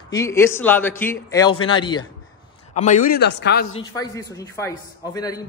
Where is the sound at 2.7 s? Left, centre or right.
Left.